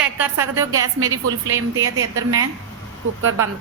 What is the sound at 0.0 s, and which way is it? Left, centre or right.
Speech, centre.